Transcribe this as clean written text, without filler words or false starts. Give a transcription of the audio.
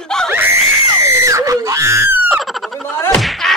Mummy मार।